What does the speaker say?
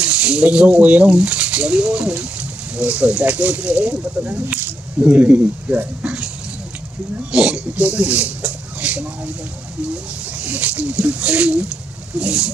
លេងរោអីនោះ តែចូលទៅអេបាត់ទៅណា។